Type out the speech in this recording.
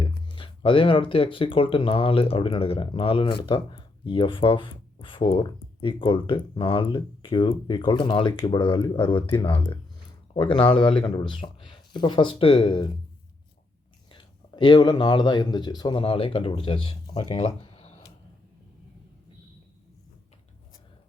அதே மாதிரி அடுத்து X equal to 4 அப்படின்னு எடுக்கிறேன். 4ன்னு எடுத்தால் f of 4 equal to 4 cube equal to 4 கியூபோட value 64. Okay, 4 value கண்டுபிடிச்சிட்டோம். இப்போ ஃபஸ்ட்டு ஏவில் 4 தான் இருந்துச்சு. ஸோ அந்த 4ஐயும் கண்டுபிடிச்சாச்சு. ஓகேங்களா?